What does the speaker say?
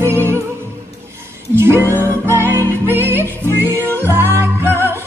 You make me feel like a